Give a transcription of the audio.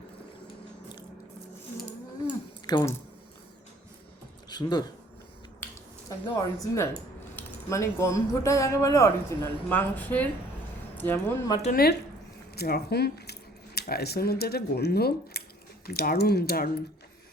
কেমন সুন্দর, একদম অরিজিনাল, মানে গন্ধটা একেবারে অরিজিনাল মাংসের, যেমন মাটনের এরকম রাইসের মধ্যে একটা গন্ধ, দারুণ দারুণ।